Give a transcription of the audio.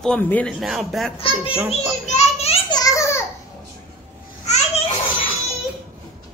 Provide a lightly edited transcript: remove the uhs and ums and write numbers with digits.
For a minute now, back to the jump.